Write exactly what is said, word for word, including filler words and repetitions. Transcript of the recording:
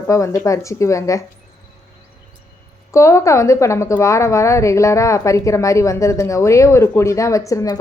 வந்து பறிச்சுக்குவேங்க. கோவக்காய் வந்து இப்போ நமக்கு வார வாரம் ரெகுலராக பறிக்கிற மாதிரி வந்துடுதுங்க. ஒரே ஒரு கொடி தான் வச்சுருந்தேன்.